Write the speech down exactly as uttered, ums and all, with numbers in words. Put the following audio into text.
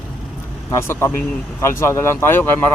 Nasa tabing kalsada lang tayo kaya marami.